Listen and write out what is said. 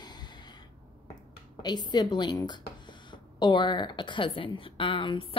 A sibling or a cousin.